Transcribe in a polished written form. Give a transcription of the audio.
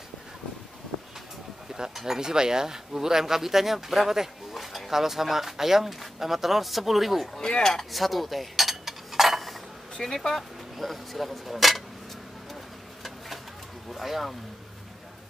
Kita misi Pak ya. Bubur ayam kabitanya berapa teh? Kalau sama ayam sama telur 10.000. Iya. Satu teh. Sini Pak. Silakan silakan. Bubur ayam.